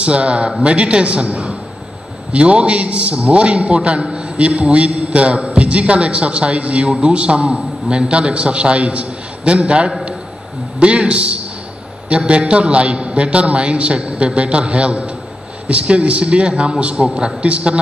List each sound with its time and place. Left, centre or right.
0.0 s a man's voice: right